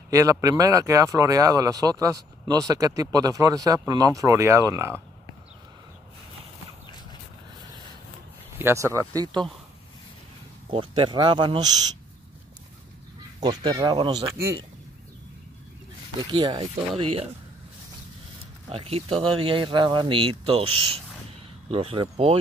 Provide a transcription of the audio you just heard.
Y es la primera que ha floreado. Las otras, no sé qué tipo de flores sea, pero no han floreado nada. Y hace ratito corté rábanos. Corté rábanos de aquí. De aquí hay todavía. Aquí todavía hay rabanitos. Los repollos.